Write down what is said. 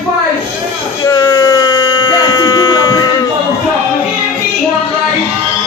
Fight. Nasty dude up in this motherfucker. One life.